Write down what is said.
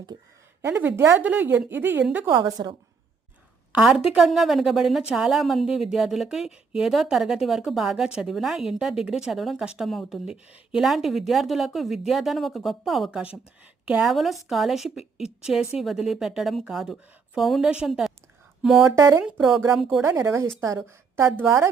And విద్యార్థులు ఇది ఎందుకు అవసరం? ఆర్థికంగా వెనుకబడిన చాలామంది విద్యార్థులకి ఏదో తరగతి వరకు బాగా చదివినా ఇంటర్, డిగ్రీ చదవడం కష్టమవుతుంది. ఇలాంటి విద్యార్థులకు విద్యాధనం ఒక గొప్ప అవకాశం. కేవలం స్కాలర్షిప్ ఇచ్చేసి వదిలిపెట్టడం కాదు, foundation mentoring programme కూడా నిర్వహిస్తారు. తద్వారా.